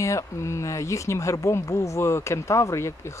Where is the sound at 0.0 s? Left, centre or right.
Left.